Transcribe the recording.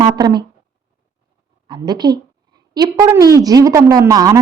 మాత్రమే. అందుకే ఇప్పుడు నీ జీవితంలో ఉన్న